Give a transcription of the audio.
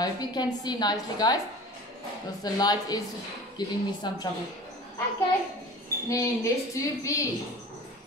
I hope you can see nicely, guys, because the light is giving me some trouble. Okay, then let's do B.